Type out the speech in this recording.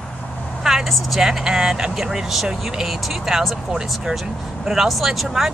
Hi, this is Jen, and I'm getting ready to show you a 2000 Ford Excursion, but I'd also like to remind